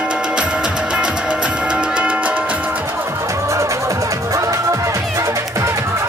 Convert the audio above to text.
(no speech)